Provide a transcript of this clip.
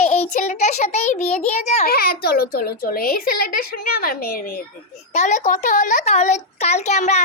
এই ছেলেটার সাথেই বিয়ে দিয়ে যাও। হ্যাঁ, চলো চলো চলো, এই ছেলেটার সঙ্গে আমার মেয়ের বিয়ে দিতে। তাহলে কথা হলো, তাহলে কালকে আমরা।